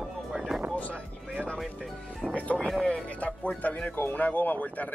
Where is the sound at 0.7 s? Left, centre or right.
Left.